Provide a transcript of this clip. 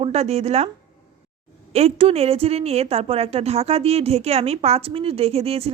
লবণটা দিয়ে দিলাম। একটু নেড়েচেড়ে নিয়ে তারপর একটা ঢাকা দিয়ে ঢেকে আমি 5 মিনিট রেখে দিয়েছিলাম।